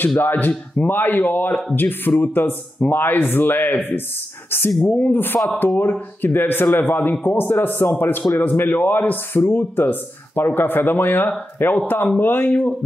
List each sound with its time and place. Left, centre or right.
0.2 s a man's voice: left